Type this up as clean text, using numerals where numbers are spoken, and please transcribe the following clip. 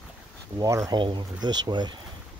There's a water hole over this way.